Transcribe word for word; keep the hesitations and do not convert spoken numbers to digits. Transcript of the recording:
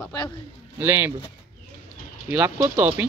Lembro. E lá ficou top, hein?